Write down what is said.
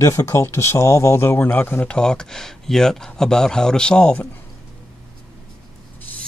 Difficult to solve, although we're not going to talk yet about how to solve it.